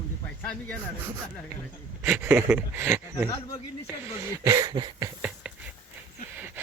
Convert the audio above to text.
पैसा आम्ही घेणार आहे, दलाल बघीन, शेठ बघीन.